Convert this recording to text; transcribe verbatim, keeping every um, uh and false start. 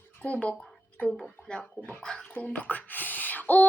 Кубок. Кубок, да, кубок, кубок. О,